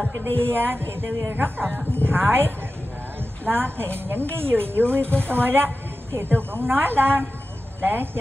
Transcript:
Đi thì tôi rất là phấn khởi đó, thì những cái gì vui của tôi đó thì tôi cũng nói lên để.